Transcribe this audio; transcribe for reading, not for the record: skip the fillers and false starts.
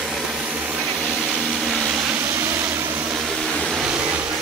(no speech)